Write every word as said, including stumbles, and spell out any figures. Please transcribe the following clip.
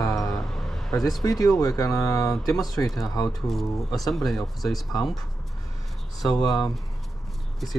Uh, by this video, we're gonna demonstrate how to assembly of this pump. So um, this